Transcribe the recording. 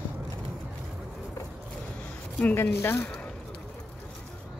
Ang ganda.